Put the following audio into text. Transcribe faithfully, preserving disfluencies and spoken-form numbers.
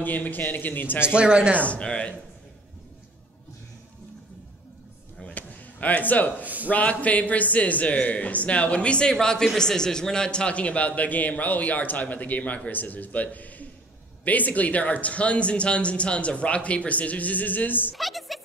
Game mechanic in the entire Let's play right universe. now. All right. I win. All right, so rock, paper, scissors. Now, when we say rock, paper, scissors, we're not talking about the game. Oh, we are talking about the game rock, paper, scissors, but basically there are tons and tons and tons of rock, paper, scissors. Pegasus.